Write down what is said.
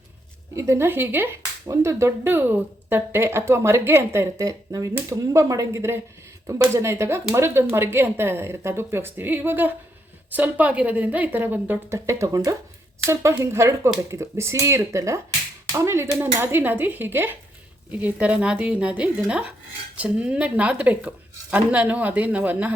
ಇದನ್ನು ಹೀಗೆ ಒಂದು ದೊಡ್ಡ ತಟ್ಟೆ ಅಥವಾ ಮರ್ಗೆ ಅಂತ ಇರುತ್ತೆ. ನಾವು ಇನ್ನೂ ತುಂಬ ಮಾಡಂಗಿದ್ರೆ, ತುಂಬ ಜನ ಇದ್ದಾಗ ಮರದ್ದೊಂದು ಮರ್ಗೆ ಅಂತ ಇರುತ್ತೆ, ಅದು ಉಪಯೋಗಿಸ್ತೀವಿ. ಇವಾಗ ಸ್ವಲ್ಪ ಆಗಿರೋದ್ರಿಂದ ಈ ಥರ ಒಂದು ದೊಡ್ಡ ತಟ್ಟೆ ತೊಗೊಂಡು ಸ್ವಲ್ಪ ಹಿಂಗೆ ಹರಡ್ಕೋಬೇಕಿದು, ಬಿಸಿ ಇರುತ್ತಲ್ಲ. ಆಮೇಲೆ ಇದನ್ನು ನಾದಿ ನಾದಿ ಹೀಗೆ ಹೀಗೆ ಈ ಥರ ನಾದಿ ನಾದಿ ಇದನ್ನು ಚೆನ್ನಾಗಿ ನಾದಬೇಕು. ಅನ್ನನೂ ಅದೇನು ನಾವು ಅನ್ನ.